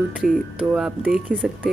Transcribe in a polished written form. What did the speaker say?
3। तो आप देख ही सकते।